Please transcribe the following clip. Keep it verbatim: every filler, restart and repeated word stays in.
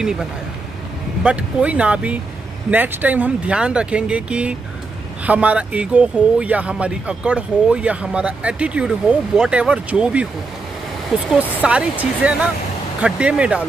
नहीं बनाया। बट कोई ना, भी नेक्स्ट टाइम हम ध्यान रखेंगे कि हमारा ईगो हो या हमारी अकड़ हो या हमारा एटीट्यूड हो, what ever जो भी हो, उसको सारी चीज़ें ना खड्डे में डालो।